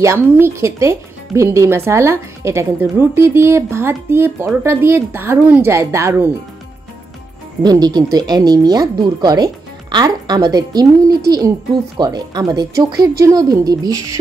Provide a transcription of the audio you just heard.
Yummy খেতে ভিন্ডি মশালা। এটা কিন্তু রুটি দিয়ে, ভাত দিয়ে, পরোটা দিয়ে দারুণ যায়, দারুণ। ভেন্ডি কিন্তু অ্যানিমিয়া দূর করে আর আমাদের ইমিউনিটি ইমপ্রুভ করে। আমাদের চোখের জন্য ভেন্ডি ভীষণ।